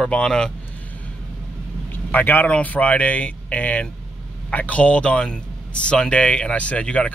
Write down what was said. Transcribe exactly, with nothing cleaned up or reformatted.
Carvana. I got it on Friday and I called on Sunday and I said, you gotta